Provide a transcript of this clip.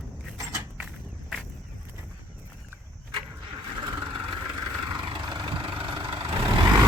(no speech)